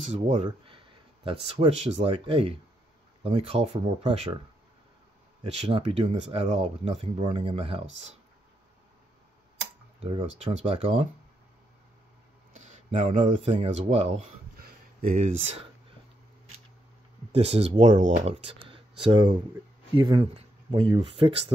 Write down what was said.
Water, that switch is like, hey, let me call for more pressure. It should not be doing this at all with nothing running in the house. There it goes, turns back on. Now another thing as well is this is waterlogged. So even when you fix the